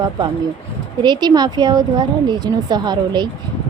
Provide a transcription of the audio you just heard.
પામ્યું. રેતી માફિયાઓ દ્વારા લીઝનો સહારો લઈ.